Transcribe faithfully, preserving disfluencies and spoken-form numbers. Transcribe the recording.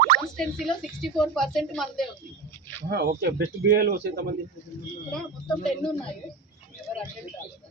కాన్స్టిట్యున్సీలో sixty four percent మనదే ఉంది. Okay, best BLOs ఎంతమంది? ఇక్కడ మొత్తం టెన్ ఉన్నాయి. ఎవరు అటెండ్ కాలేదు.